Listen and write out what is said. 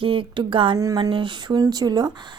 একটু গান মানে শুনছিল।